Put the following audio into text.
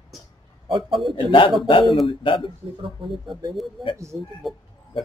Pode falar. É dado, dado, dado. O microfone tá bem levezinho, que bom.